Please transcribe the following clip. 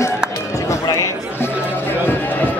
Chicos, por aquí.